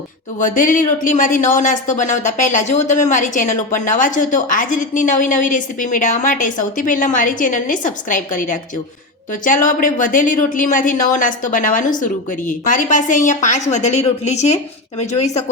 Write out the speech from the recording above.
તો વધેલી રોટલીમાંથી નવો નાસ્તો બનાવતા પહેલાં, જો તમે મારી ચેનલ ઉપર નવા છો તો આ જ રીતની નવી નવી રેસીપી મેળવવા માટે સૌથી પહેલાં મારી ચેનલને સબસ્ક્રાઈબ કરી રાખજો. તો ચાલો, આપણે વધેલી રોટલીમાંથી નવો નાસ્તો બનાવવાનું શરૂ કરીએ. મારી પાસે અહીંયા 5 વધેલી રોટલી છે, તમે જોઈ શકો.